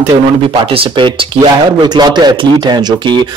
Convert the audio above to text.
थे, उन्होंने भी पार्टिसिपेट किया है और वो इकलौते एथलीट हैं जो कि